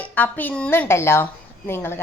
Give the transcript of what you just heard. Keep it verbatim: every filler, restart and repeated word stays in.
അപ്പം ഇന്നുണ്ടല്ലോ നിങ്ങൾ.